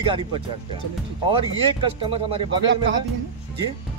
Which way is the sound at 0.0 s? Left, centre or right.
Centre.